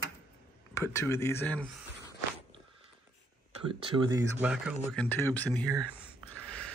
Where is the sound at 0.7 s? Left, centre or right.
Centre.